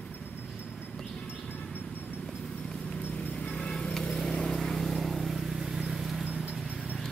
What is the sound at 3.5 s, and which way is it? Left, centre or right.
Vehicle, left.